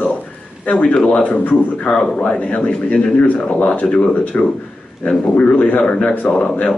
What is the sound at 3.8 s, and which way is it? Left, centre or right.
Speech, left.